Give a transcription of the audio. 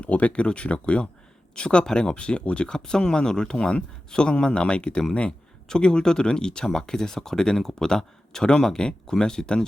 500개로 줄였고요. 추가 발행 없이 오직 합성만으로를 통한 소각만 남아있기 때문에 초기 홀더들은 2차 마켓에서 거래되는 것보다 저렴하게 구매할 수 있다는.